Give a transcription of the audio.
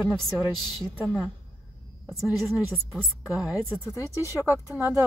Все рассчитано. Вот смотрите, смотрите, спускается. Тут ведь еще как-то надо.